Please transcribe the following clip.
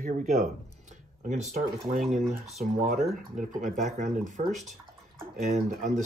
Here we go. I'm going to start with laying in some water. I'm going to put my background in first, and on the